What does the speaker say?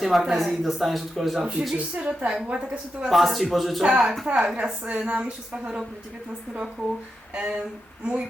Magnezji dostaniesz od koleżanki, czy Oczywiście, że tak. Była taka sytuacja. Pas ci pożyczą? Tak. Raz na Mistrzostwach Europy w 19 roku mój